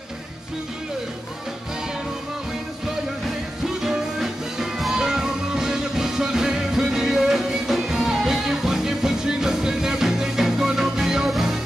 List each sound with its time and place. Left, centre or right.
3.6 s music: centre